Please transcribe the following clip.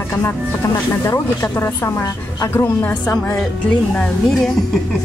По канатной дороге, которая самая огромная, самая длинная в мире.